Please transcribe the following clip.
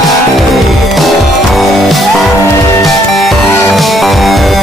(no speech)